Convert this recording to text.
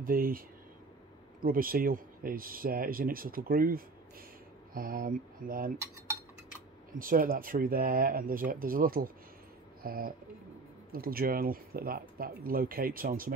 The rubber seal is in its little groove, and then insert that through there, and there's a little journal that locates on, so.